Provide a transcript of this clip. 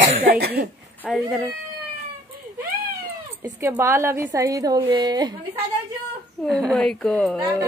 जाएगी। और इधर इसके बाल अभी शहीद होंगे। Oh my God.